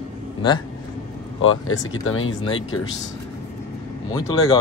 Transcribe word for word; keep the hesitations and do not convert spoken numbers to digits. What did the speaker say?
Né? Ó, esse aqui também, Sneakers. Muito legal.